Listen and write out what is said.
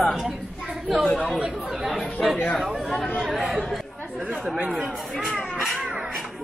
Yeah. This is the menu.